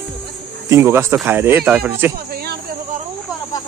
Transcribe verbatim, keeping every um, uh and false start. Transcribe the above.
तिन घोका जस्तो खायो अरे है तराईपट्टि चाहिँ।